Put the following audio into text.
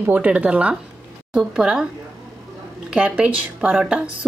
போட்டு எடுத்துடலாம். சூப்பராக கேபேஜ் பரோட்டா.